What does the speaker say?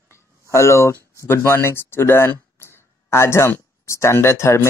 Hello, good morning student. आज हम standard third में।